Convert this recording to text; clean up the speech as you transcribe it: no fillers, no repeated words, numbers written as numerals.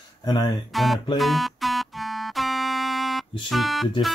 And when I play, you see the difference.